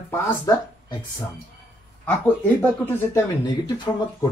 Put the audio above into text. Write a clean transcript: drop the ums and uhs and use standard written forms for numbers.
Pass the exam. আকৌ এই বাক্যটো যেতিয়া আমি নেগেটিভ ফৰ্মত।